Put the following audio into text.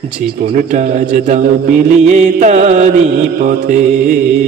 জীবনটা আজ দাও বিলিয়ে তারি পথে।